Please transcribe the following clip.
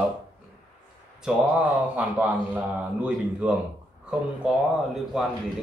Chó hoàn toàn là nuôi bình thường, không có liên quan gì đến.